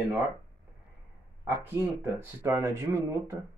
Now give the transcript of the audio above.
Menor. A quinta se torna diminuta.